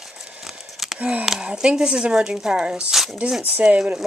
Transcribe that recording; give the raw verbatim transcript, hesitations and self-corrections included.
I think this is Emerging Powers. It doesn't say, but it